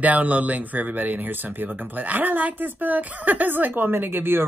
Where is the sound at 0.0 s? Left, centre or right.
Right.